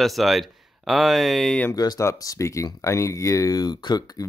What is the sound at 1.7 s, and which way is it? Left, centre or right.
Speech, left.